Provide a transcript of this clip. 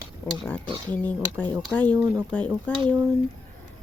Ug ato kining ukay-ukayon, ukay-ukayon.